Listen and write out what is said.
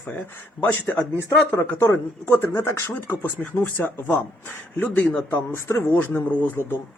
Бачите адміністратора, котрий не так швидко посміхнувся вам. Людина там з тривожним розладом.